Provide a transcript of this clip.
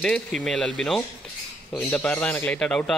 Female albino. So இந்த பேர் தான் எனக்கு லைட்டாக டவுட்டாக.